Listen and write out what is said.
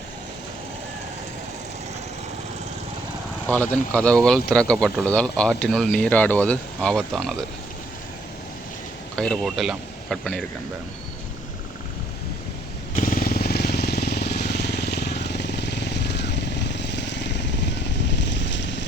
பாலத்தின் கதவுகள் திறக்கப்பட்டுள்ளதால் ஆற்றினுள் நீராடுவது ஆபத்தானது. கயிறு போட்டு எல்லாம் கட் பண்ணியிருக்கிறேன் பாருங்க.